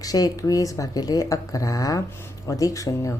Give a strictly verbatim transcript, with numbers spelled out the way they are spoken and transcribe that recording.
एकशे एकवीस भागिले अकरा अधिक शून्य.